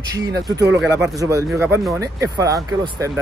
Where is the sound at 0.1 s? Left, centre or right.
Centre.